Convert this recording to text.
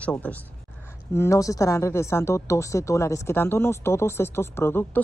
Shoulders. Nos estarán regresando $12, quedándonos todos estos productos.